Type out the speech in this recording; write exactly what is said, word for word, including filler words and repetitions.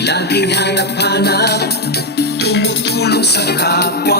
Laging hanap-hanap, tumutulong sa kapwa.